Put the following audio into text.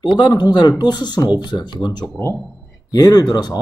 또 다른 동사를 또 쓸 수는 없어요, 기본적으로. 예를 들어서.